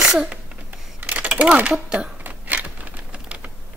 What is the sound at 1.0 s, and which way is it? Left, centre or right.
Speech, centre.